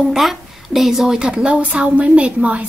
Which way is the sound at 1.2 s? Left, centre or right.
Centre.